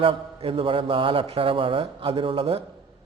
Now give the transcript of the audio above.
എന്ന് പറയുന്ന നാലക്ഷരമാണ് അതിനുള്ളത്.